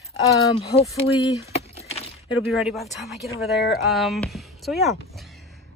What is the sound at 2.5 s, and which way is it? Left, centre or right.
Speech, centre.